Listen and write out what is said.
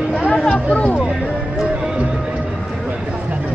Crudo.